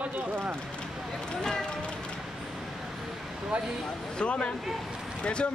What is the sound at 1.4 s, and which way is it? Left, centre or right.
Run, centre.